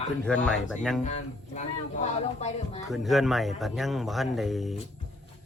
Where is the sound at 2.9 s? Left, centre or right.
Centre.